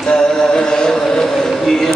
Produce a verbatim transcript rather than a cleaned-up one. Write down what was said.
الله.